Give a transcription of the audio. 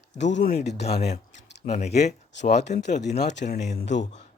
ದೂರು ನೀಡಿದ್ದಾನೆ. ನನಗೆ ಸ್ವಾತಂತ್ರ್ಯ ದಿನಾಚರಣೆಯಂದು.